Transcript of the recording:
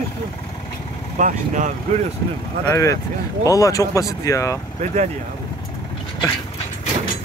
Bak şimdi abi, görüyorsun değil mi? Adam Evet. Vallahi çok basit ya. Bedel ya bu.